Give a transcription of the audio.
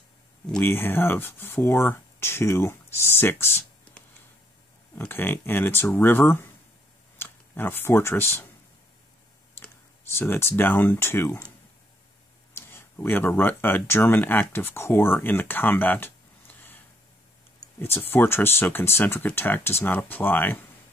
We have 4, 2, 6. Okay, and it's a river and a fortress. So that's down 2. We have a German active corps in the combat. It's a fortress, so concentric attack does not apply.